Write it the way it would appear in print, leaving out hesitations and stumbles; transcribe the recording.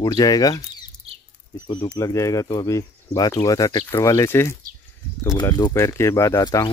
उड़ जाएगा, इसको धूप लग जाएगा। तो अभी बात हुआ था ट्रैक्टर वाले से, तो बोला दोपहर के बाद आता हूँ।